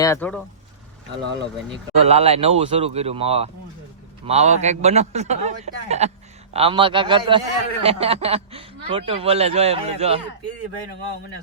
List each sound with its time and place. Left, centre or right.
0.0 s speech: centre
2.0 s a man's voice: centre